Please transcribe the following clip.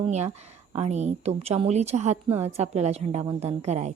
या आणि तुमच्या मुलीच्या हातनंच आपल्याला झेंडावंदन करायचं.